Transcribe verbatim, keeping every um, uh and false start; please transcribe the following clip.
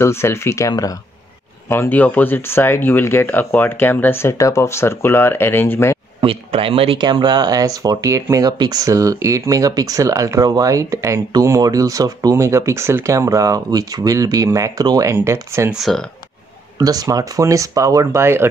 Selfie camera. On the opposite side, you will get a quad camera setup of circular arrangement with primary camera as forty-eight megapixel, eight megapixel ultra wide and two modules of two megapixel camera, which will be macro and depth sensor. The smartphone is powered by a